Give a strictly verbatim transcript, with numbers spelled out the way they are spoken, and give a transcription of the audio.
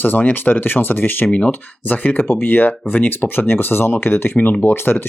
Sezonie cztery tysiące dwieście minut. Za chwilkę pobije wynik z poprzedniego sezonu, kiedy tych minut było.